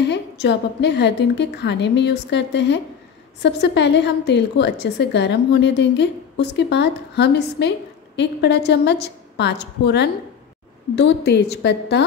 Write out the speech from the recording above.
हैं जो आप अपने हर दिन के खाने में यूज़ करते हैं। सबसे पहले हम तेल को अच्छे से गर्म होने देंगे। उसके बाद हम इसमें 1 बड़ा चम्मच 5 फोरन, 2 तेज पत्ता।